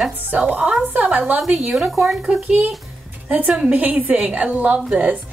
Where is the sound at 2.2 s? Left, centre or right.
Right.